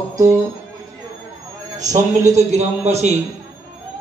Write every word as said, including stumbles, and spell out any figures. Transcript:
ভক্ত সম্মিলিত গ্রামবাসী।